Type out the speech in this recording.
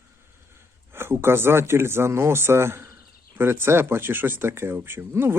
Указатель заноса прицепа чи щось таке. В общем. Ну,